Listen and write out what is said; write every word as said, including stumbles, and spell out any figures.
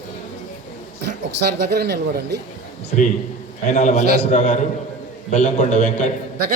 ఒకసారి దగ్గర నిలబడండి. శ్రీ అయినాల మల్లేశ్వరరావు గారు, బెల్లంకొండ వెంకట్. దగ్గర.